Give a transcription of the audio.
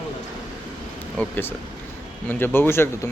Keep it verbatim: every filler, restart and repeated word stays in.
Okay sir, म्हणजे बघू शकता तुम्ही.